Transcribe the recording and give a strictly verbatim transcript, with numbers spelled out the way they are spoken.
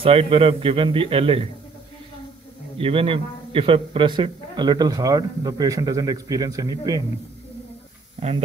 Site where I've given the L A, even if, if I press it a little hard, the patient doesn't experience any pain. And